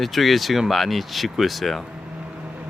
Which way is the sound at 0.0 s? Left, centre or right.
Centre.